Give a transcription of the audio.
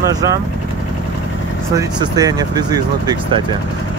Ножам. Смотрите состояние фрезы изнутри, кстати.